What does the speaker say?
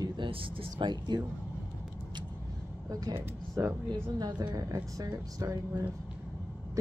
Do this despite you. Okay, so here's another excerpt starting with.